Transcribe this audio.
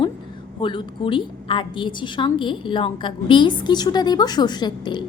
হলুদ গুঁড়ি আর দিয়েছি সঙ্গে লঙ্কা গুঁড়ি। বেশ কিছুটা দেব সর্ষের তেল।